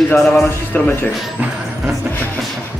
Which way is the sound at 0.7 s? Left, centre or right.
Left.